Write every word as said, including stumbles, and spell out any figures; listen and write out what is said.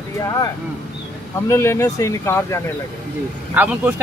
दिया है, हमने लेने से इनकार जाने लगे। जी, आप उनको।